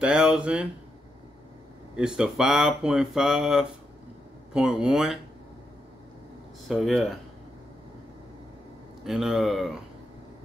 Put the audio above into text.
It's the 5.5.1. So yeah. And.